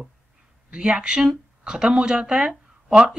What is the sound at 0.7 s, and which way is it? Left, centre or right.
A woman's voice, right.